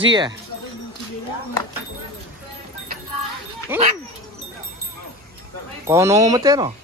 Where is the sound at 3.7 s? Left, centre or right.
Centre.